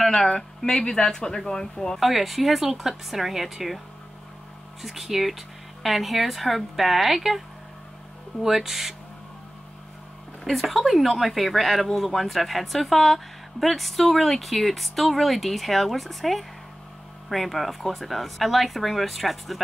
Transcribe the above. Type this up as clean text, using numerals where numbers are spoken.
Don't know. Maybe that's what they're going for. Oh yeah, she has little clips in her hair too, which is cute. And here's her bag, which is probably not my favorite out of all the ones that I've had so far, but it's still really cute, still really detailed. What does it say? Rainbow, of course it does. I like the rainbow straps at the back.